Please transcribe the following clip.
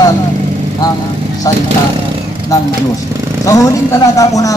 Ang salita ng Diyos. Sa huling talata po.